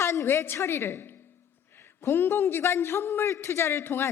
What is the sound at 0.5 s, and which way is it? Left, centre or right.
A woman's voice, left.